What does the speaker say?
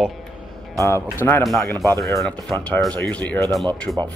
Tonight I'm not going to bother airing up the front tires. I usually air them up to about